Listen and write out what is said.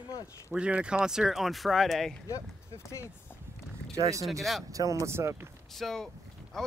Much. We're doing a concert on Friday. Yep, 15th. Jackson, check it out. Tell them what's up. So, I